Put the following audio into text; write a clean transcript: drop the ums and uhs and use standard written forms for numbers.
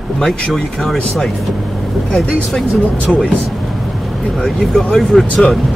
Make sure your car is safe. Okay, these things are not toys. You know, you've got over a ton.